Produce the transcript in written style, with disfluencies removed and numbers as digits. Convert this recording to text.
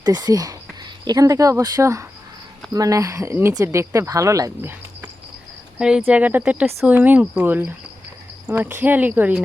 এখান থেকে অবশ্য মানে নিচে দেখতে ভালো লাগবে। আর এই জায়গাটাতে একটা সুইমিং পুল, আমরা খেয়ালই করি।